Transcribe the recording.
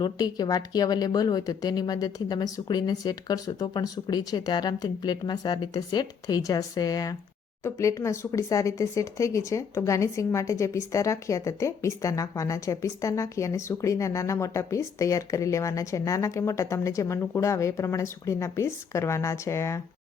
રોટી કે વાટકી અવેલેબલ હોય તો તેની મદદથી તમે સુખડીને સેટ કરશો તો પણ સુખડી છે તે આરામથી પ્લેટમાં સારી રીતે સેટ થઈ જશે. તો પ્લેટમાં સુખડી સારી રીતે સેટ થઈ ગઈ છે. તો ગાર્નિશિંગ માટે જે પિસ્તા રાખ્યા હતા તે પિસ્તા નાખવાના છે. પિસ્તા નાખી અને સુખડીના નાના મોટા પીસ તૈયાર કરી લેવાના છે. નાના કે મોટા, તમને જે અનુકૂળ આવે એ પ્રમાણે સુખડીના પીસ કરવાના છે.